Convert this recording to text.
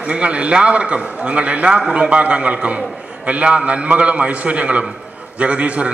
നിങ്ങൾ എല്ലാവർക്കും, നിങ്ങളുടെ എല്ലാ കുടുംബാംഗങ്ങൾക്കും എല്ലാ നന്മകളും ഐശ്വര്യങ്ങളും ജഗദീശ്വരൻ.